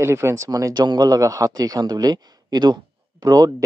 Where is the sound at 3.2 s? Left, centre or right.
Right.